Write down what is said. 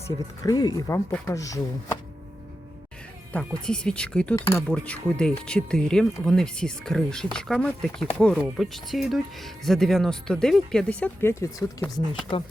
Я відкрию і вам покажу. Так, оці свічки тут в наборчику йде їх 4, вони всі з кришечками, в такій коробочці йдуть. За 99, 55% знижка.